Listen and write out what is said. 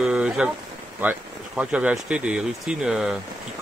Ouais, je crois que j'avais acheté des rustines qui